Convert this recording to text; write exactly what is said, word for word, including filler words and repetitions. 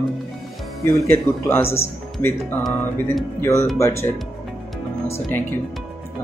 You will get good classes with uh, within your budget. Uh, so thank you.